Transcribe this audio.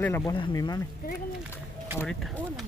Las bolas a mi mami. Ahorita.